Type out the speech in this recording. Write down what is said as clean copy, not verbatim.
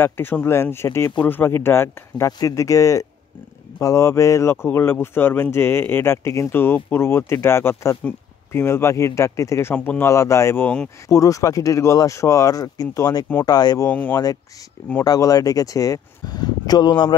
ডাকটি শুনলেন সেটি পুরুষ পাখির ডাক। ডাকটির দিকে ভালোভাবে লক্ষ্য করলে বুঝতে পারবেন যে এই ডাকটি কিন্তু পূর্ববর্তী ডাক অর্থাৎ ফিমেল পাখির ডাকটি থেকে সম্পূর্ণ আলাদা এবং পুরুষ পাখিটির গলার স্বর কিন্তু অনেক মোটা এবং অনেক মোটা গলায় ডেকেছে। চলুন আমরা।